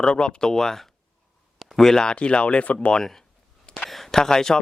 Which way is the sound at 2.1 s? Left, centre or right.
Left.